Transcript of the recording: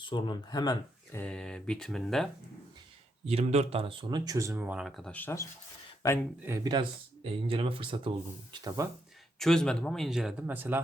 Sorunun hemen bitiminde 24 tane sorunun çözümü var arkadaşlar. Ben biraz inceleme fırsatı buldum kitabı. Çözmedim ama inceledim. Mesela.